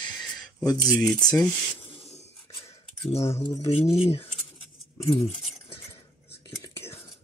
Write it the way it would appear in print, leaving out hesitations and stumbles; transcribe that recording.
От звідси на глибині скільки?